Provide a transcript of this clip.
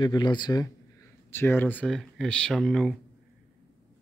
Table আছে, chair আছে, এর সামনেও।